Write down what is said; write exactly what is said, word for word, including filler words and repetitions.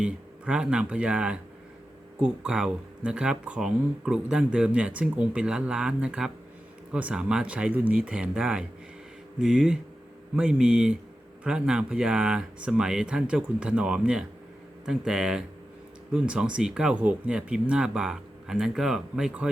พระนางพญา กุเก่านะครับของกรุดั้งเดิมเนี่ยซึ่งองค์เป็นล้านๆนะครับ ก็สามารถใช้รุ่นนี้แทนได้ หรือ ไม่มีพระนางพญาสมัยท่านเจ้าคุณถนอมเนี่ย ตั้งแต่ รุ่น สองสี่เก้าหกเนี่ยพิมพ์หน้าบาก อันนั้นก็ไม่ค่อย